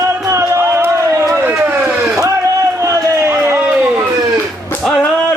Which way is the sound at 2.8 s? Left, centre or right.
Right.